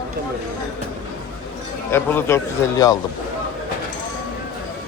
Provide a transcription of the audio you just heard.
Apple'ı 450'ye aldım.